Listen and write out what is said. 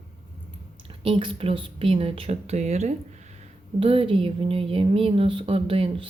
Х плюс π на 4 дорівнює мінус 1 в